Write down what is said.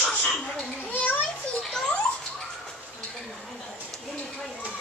Leoncito.